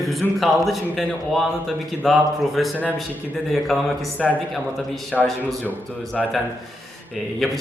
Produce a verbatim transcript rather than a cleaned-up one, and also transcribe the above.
Hüzün kaldı çünkü hani o anı tabii ki daha profesyonel bir şekilde de yakalamak isterdik ama tabii şarjımız yoktu. Zaten e, yapacak.